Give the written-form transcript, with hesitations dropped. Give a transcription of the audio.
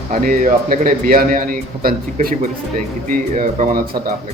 आणि आपल्याकडे बियाणे आणि खतांची कशी परिस्थिती आहे? किती प्रमाणात साठा आपल्याकडे?